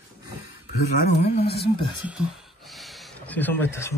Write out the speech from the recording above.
Pero es raro, ¿eh? Nada más es un pedacito. Sí, son vetas.